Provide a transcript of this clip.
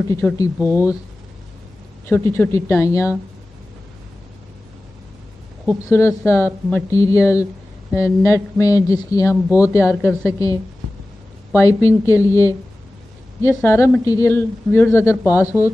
छोटी छोटी बोस, छोटी छोटी टाइयाँ, खूबसूरत सा मटेरियल नेट में जिसकी हम बो तैयार कर सकें पाइपिंग के लिए। ये सारा मटेरियल व्यूअर्स अगर पास हो।